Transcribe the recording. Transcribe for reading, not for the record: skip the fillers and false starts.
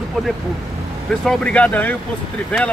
Do poder público. Pessoal, obrigado aí, o Posto Trivela.